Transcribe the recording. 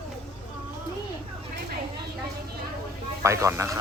ไปก่อนนะคะ